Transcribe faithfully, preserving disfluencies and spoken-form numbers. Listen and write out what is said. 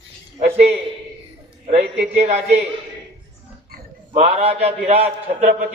असे रयतेचे राजे महाराजा धीराज छत्रपती.